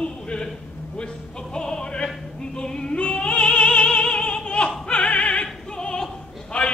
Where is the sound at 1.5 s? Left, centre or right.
Centre.